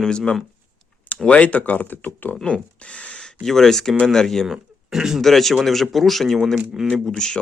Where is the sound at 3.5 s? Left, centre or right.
Centre.